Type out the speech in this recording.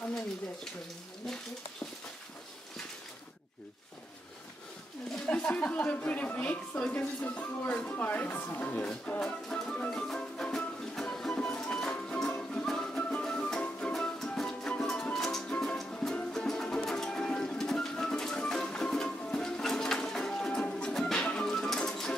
How many days? Thank you. This yurt will be pretty big, so it consists of four parts. Yeah.